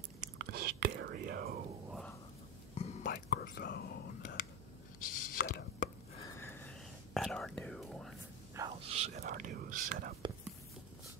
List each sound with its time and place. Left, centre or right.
0.2 s whispering: right
2.7 s whispering: left
5.0 s chopping: left
7.2 s whispering: centre
8.5 s whispering: right